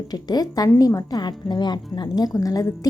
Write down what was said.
விட்டுட்டு தண்ணி மட்டும் ஆட் பண்ணவே ஆட் பண்ணாதீங்க. கொஞ்சம் நல்லா இது.